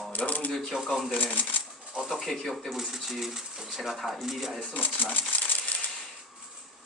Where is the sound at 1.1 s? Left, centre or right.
Left.